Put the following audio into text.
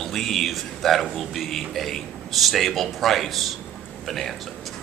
Believe that it will be a stable price bonanza.